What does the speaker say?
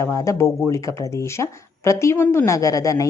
ಭೌಗೋಳಿಕ ಪ್ರದೇಶ. ಪ್ರತಿಯೊಂದು ನಗರದ.